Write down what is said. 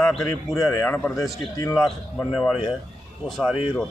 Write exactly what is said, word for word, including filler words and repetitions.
करीब पूरे हरियाणा प्रदेश की तीन लाख बनने वाली है, वो सारी।